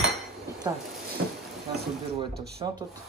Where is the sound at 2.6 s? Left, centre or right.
Centre.